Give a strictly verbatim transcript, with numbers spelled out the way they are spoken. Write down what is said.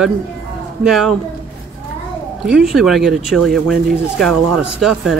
Now, usually when I get a chili at Wendy's, it's got a lot of stuff in